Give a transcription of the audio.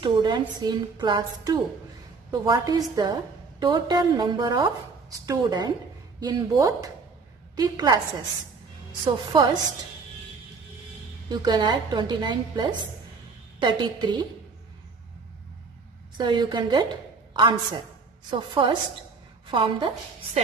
Students in class 2. So what is the total number of students in both the classes? So first you can add 29 plus 33. So you can get answer. So first form the set.